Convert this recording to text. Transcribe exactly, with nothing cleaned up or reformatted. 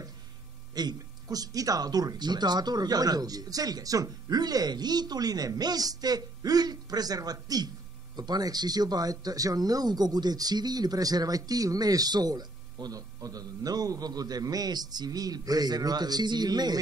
Ei, kus Idaturg, eks ole? Idaturg muidugi. Selge, see on üleliiduline meeste üldpreservatiiv. No paneks siis juba, et see on Nõukogude tsiviilpreservatiiv meessoole. Oot, oot, oot, Nõukogude mees tsiviilpreservatiiv. Ei, mitte tsiviilmees.